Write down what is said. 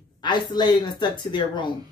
Isolated and stuck to their room.